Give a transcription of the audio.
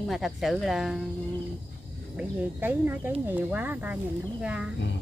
Nhưng mà thật sự là bị vì cháy nó cháy nhiều quá, người ta nhìn không ra.